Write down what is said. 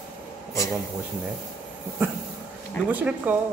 얼굴 한번 보고 싶네. 누구실까?